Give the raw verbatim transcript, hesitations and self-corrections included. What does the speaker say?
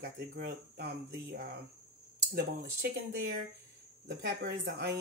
Got the grilled, um, the, um, the boneless chicken there, the peppers, the onions.